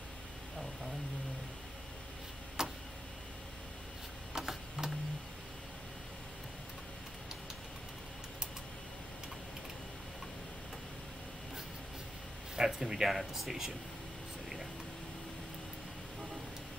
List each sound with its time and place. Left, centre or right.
2.6 s tick-tock: right
4.3 s a sound: centre
12.5 s speech: centre